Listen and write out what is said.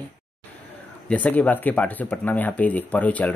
जैसा कि बात के पाटलिपुत्र पटना में यहाँ पे देख पा रहे हो चल।